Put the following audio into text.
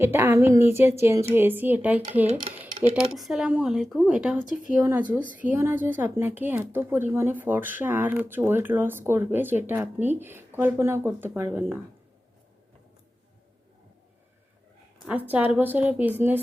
এটা আমি নিজে চেঞ্জ হয়েছি এটাই খেয়ে। এটা আসসালামু আলাইকুম, এটা হচ্ছে Fiona juice. Fiona juice আপনাকে এত পরিমাণে ফর্সা আর হচ্ছে ওয়েট লস করবে যেটা আপনি কল্পনাও করতে পারবেন না। আর 4 বছরের বিজনেস।